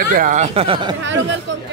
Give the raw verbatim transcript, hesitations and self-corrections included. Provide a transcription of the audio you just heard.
Dejaron el